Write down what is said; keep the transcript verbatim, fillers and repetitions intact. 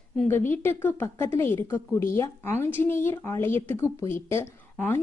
உங்க வீட்டுக்கு பக்கத்துல இருக்கக்கூடிய ஆஞ்சநேயர் ஆலயத்துக்கு போயிட்டு.